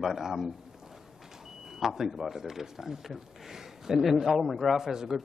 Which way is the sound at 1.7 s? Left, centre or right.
Centre.